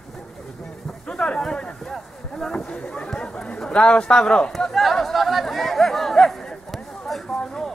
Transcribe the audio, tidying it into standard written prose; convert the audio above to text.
Μπράβο, Σταύρο.